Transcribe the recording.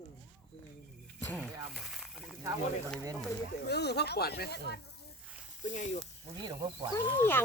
บริเวณนี้ เออพักปวดไหม เป็นไงอยู่ บ่มีหรอกพวกปวด หยัง